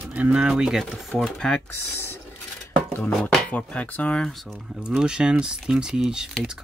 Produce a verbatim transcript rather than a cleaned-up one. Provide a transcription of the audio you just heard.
And now we get the four packs. Don't know what the four packs are. So Evolutions, Steam Siege, Fates.